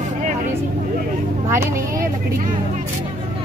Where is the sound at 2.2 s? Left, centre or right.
Right.